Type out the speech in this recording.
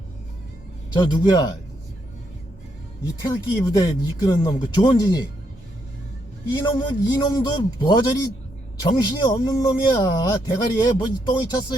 저 누구야? 이 태극기 부대 이끄는 놈, 그 조원진이. 이놈도 뭐저리 정신이 없는 놈이야. 대가리에 뭐 똥이 찼어.